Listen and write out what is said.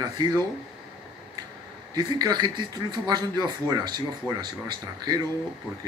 Nacido. Dicen que la gente triunfa más donde va fuera, si va fuera, si va al extranjero, porque.